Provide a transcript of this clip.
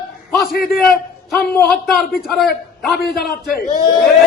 ফাঁসি দিয়ে সাম্য হত্যার বিচারের দাবি জানাচ্ছে।